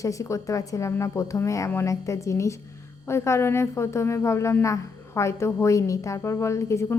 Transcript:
বিশ্বাসই করতে পারছিলাম না প্রথমে এমন একটা জিনিস, ওই কারণে প্রথমে ভাবলাম না হয়তো হয়নি। তারপর বল কিছুক্ষণ।